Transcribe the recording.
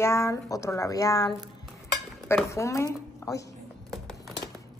Otro labial, perfume. Ay.